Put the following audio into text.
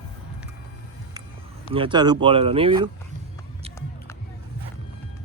Nature હું પડેલો નહીં બીજું.